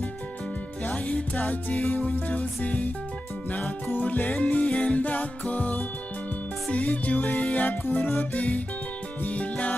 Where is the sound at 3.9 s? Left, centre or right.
Left.